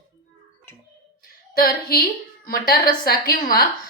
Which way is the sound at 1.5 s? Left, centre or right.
Left.